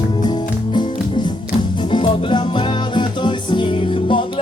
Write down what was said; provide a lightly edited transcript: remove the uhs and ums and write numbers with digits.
Бо для мене той сніг, бо для